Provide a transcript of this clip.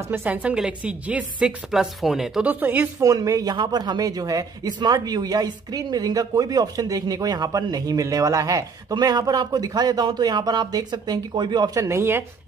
में Samsung Galaxy J6 Plus phone है। तो दोस्तों इस फोन में यहाँ पर हमें जो है स्मार्ट व्यू या स्क्रीन मिररिंग का कोई भी ऑप्शन देखने को यहाँ पर नहीं मिलने वाला है। तो मैं यहाँ पर आपको दिखा देता हूँ। तो यहाँ पर आप देख सकते हैं कि कोई भी ऑप्शन नहीं है।